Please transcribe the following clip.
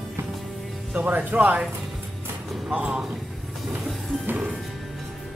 So what I try,